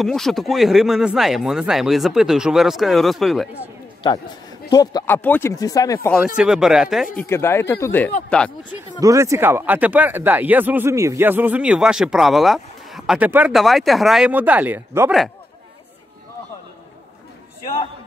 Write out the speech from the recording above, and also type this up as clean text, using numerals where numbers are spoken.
Тому що такої гри ми не знаємо. Ми не знаємо. Я запитую, що ви розповіли. Так. Тобто, а потім ті самі палиці ви берете і кидаєте туди. Так. Дуже цікаво. А тепер, да, я зрозумів ваші правила. А тепер давайте граємо далі. Добре? Все.